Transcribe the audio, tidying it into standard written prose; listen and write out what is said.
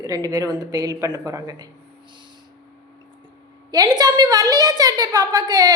ரெண்டு பேரும் வந்து பெயில் பண்ண போகிறாங்க. என்ன சாமி வரலையா சேட்டை பாப்பாக்கு?